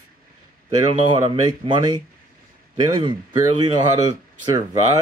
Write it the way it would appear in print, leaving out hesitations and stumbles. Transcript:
They don't know how to make money. They don't even barely know how to survive.